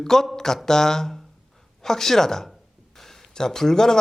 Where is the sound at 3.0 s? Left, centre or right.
Centre.